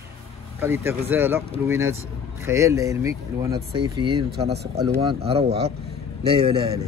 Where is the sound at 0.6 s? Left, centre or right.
Centre.